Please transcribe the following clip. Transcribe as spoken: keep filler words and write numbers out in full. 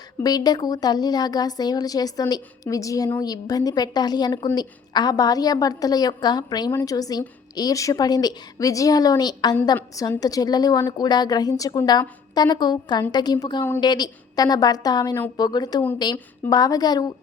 బిడ్డకు తల్లిలాగా సేవలు చేస్తుంది. విజయను ఇబ్బంది పెట్టాలి అనుకుంది. ఆ భార్యాభర్తల యొక్క ప్రేమను చూసి ఈర్ష్యపడింది. విజయలోని అందం సొంత చెల్లెలు అని కూడా గ్రహించకుండా తనకు కంటగింపుగా ఉండేది. తన భర్త ఆమెను పొగుడుతూ ఉంటే బావగారు.